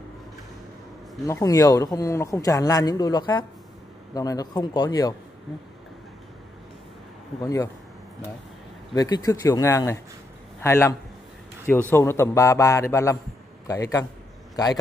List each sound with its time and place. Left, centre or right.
1.2 s speech: centre
7.4 s speech: centre
8.9 s a man's voice: centre